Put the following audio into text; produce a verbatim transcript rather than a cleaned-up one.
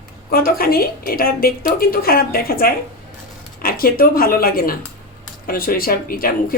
কতখানি এটা দেখতেও কিন্তু খারাপ দেখা যায় আর খেতেও ভালো লাগে না, কারণ সরিষার এটা মুখে।